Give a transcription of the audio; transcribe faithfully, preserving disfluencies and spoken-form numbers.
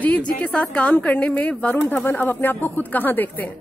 जी जी के साथ काम करने में वरुण धवन अब अपने आप को खुद कहाँ देखते हैं?